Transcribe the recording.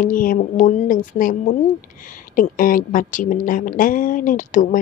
បញ្ហាមុខមុននិងស្នាមមុននឹងអាចបាត់ជាបណ្ដើរៗនិងទទួលបាន។